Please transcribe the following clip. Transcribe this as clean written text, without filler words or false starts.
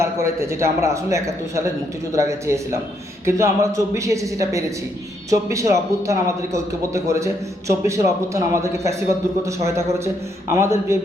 দাঁড় করাইতে, যেটা আমরা আসলে ৭১ সালের মুক্তিযুদ্ধের আগে চেয়েছিলাম, কিন্তু আমরা ২৪-এ এসে সেটা পেরেছি। ২৪-এর অভ্যুত্থান আমাদেরকে ঐক্যবদ্ধ করেছে, ২৪-এর অভ্যুত্থান আমাদেরকে ফ্যাসিবাদ দূর করতে সহায়তা করেছে। আমাদের যে